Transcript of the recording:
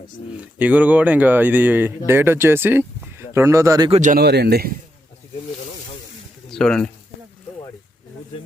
ఇగురు కూడా ఇంకా ఇది డేట్ వచ్చేసి 2వ తారీఖు జనవరి అండి. చూడండి.